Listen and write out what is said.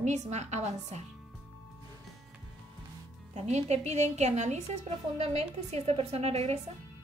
Misma avanzar. También te piden que analices profundamente si esta persona regresa.